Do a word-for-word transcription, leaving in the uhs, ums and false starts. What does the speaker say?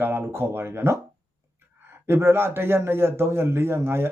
ကာလလို့ခေါ်ပါတယ်ဗျာနော်။ဧပြီလတစ်ရက်နှစ်ရက်သုံးရက်လေးရက်ငါးရက်။